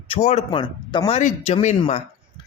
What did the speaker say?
છોડ પણ તમારી જ જમીનમાં.